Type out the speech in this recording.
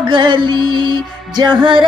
गली जहाँ।